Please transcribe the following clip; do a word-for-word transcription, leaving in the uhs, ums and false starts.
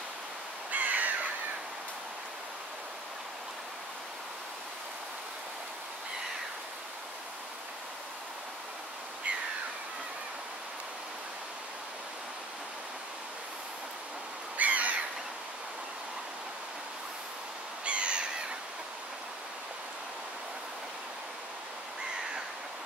(no speech)